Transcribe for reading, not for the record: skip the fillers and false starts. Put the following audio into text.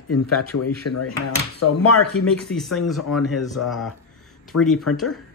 Infatuation right now. So Mark, he makes these things on his 3D printer.